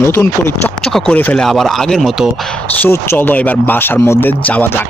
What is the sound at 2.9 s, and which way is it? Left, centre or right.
Speech, left.